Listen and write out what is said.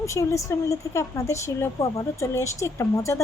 Shiuli's family থেকে আপনাদের শিউলি আপু আবারও চলে এসেছি একটা মজাদার।